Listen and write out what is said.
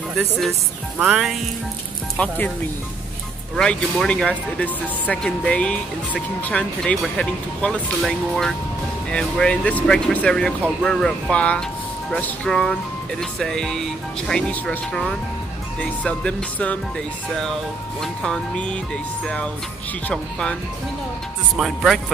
This is my Hokkien Mee. Alright, good morning guys. It is the second day in Sekinchan. Today we're heading to Kuala Selangor and we're in this breakfast area called Re Fa Restaurant. It is a Chinese restaurant. They sell dim sum, they sell wonton mee, they sell chee cheong fun. This is my breakfast.